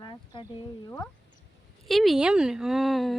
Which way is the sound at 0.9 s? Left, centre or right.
Centre.